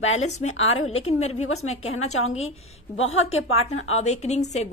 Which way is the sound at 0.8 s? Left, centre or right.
Left.